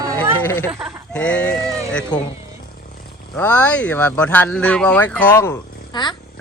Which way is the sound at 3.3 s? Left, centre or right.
Centre.